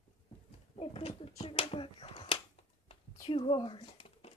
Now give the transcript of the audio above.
I pushed the trigger back too hard.